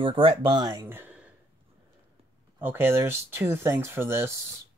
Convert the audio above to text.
Regret buying. Okay, there's two things for this.